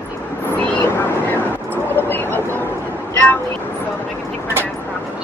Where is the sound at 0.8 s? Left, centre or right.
Left.